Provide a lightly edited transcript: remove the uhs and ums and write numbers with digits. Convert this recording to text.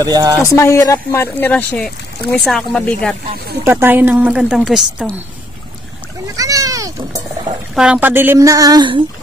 Mas mahirap, Mirashe. Pag may sako mabigat. Ipa tayo ng magandang pwesto. Parang padilim na ah.